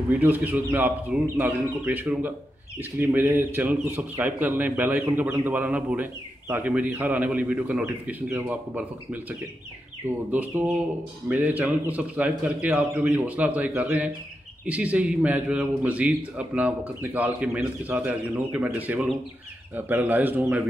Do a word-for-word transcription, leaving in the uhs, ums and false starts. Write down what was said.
Videos की सूरत में आप ज़रूर नाज़रीन को पेश करूँगा। इसके लिए मेरे चैनल को सब्सक्राइब कर लें, बेल आइकन का बटन दबाना ना भूलें ताकि मेरी हर आने वाली वीडियो का नोटिफिकेशन जो है वो आपको बर वक्त मिल सके। तो दोस्तों, मेरे चैनल को सब्सक्राइब करके आप जो मेरी हौसला अफजाई कर रहे हैं, इसी से ही मैं जो है वो मज़ीद अपना वक्त निकाल के मेहनत के साथ, as you know कि मैं डिसेबल हूँ, पैरालाइज्ड हूँ, मैं।